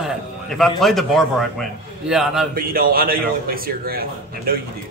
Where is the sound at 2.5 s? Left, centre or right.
Right.